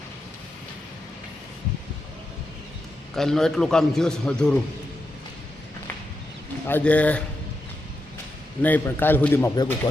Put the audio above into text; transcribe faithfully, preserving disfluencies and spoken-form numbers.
કાલનું એટલું કામ થયું છે અધૂરું, આજે નહીં પણ કાલ સુધીમાં ભેગું.